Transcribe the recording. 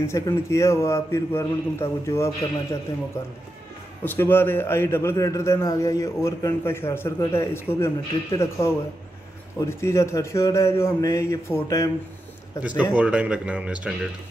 3 second किया हुआ, आपकी रिक्वायरमेंट के मुताबिक जो आप करना चाहते हैं वो कर लें। उसके बाद I double greater than आ गया, ये ओवर करंट का शॉर्ट सर्किट है, इसको भी हमने ट्रिप पे रखा हुआ है। और इसकी जो थ्रेशोल्ड है जो हमने ये 4 टाइम इसका 4 टाइम रखना है हमने स्टैंडर्ड।